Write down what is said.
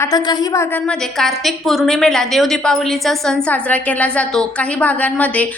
आता काही भागांमध्ये कार्तिक पौर्णिमेला देवदीपावलीचा सण साजरा केला जातो. काही भागांमध्ये.